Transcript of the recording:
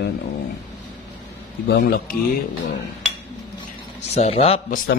Yan, oh. Diba ang laki? Wow. Sarap. Basta.